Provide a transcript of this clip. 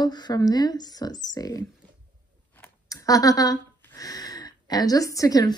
From this, let's see. And just to confirm,